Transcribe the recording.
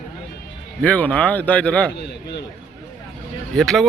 నువ్వేగోనా? ఇద్దా ఇద్దరా? ఎట్లా?